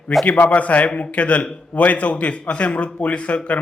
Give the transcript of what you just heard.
विकी बाबासाहेब मुख्यदल, वय 34 असे मृत पोलीस.